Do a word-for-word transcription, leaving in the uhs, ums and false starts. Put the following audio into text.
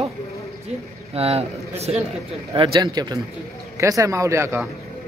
जी। Urgent captain, कैसा है माहौल यहाँ का?